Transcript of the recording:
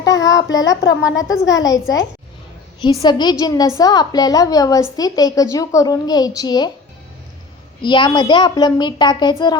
हा आपल्याला प्रमाणातच घालायचा आहे. ही सगळी जिन्नस आपल्याला व्यवस्थित एकजीव करून घ्यायची आहे. यामध्ये आपलं मीठ टाकायचं.